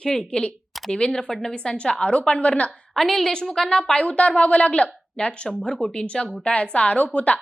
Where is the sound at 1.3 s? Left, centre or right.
Centre.